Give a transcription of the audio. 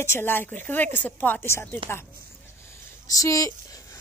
10 like-uri, cred că se poate și atâta. Și.